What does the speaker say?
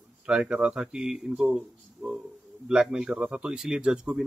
Try कर रहा था कि इनको ब्लैकमेल कर रहा था, तो इसलिए जज को भी।